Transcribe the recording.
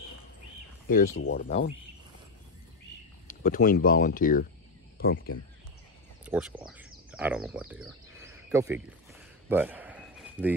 Here's the watermelon between volunteer pumpkin or squash. I don't know what they are. Go figure. But the